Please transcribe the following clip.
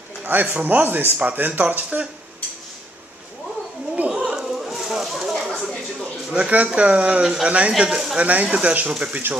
Ai frumos din spate, întoarce-te. Eu cred că înainte de a-și rupe piciorul.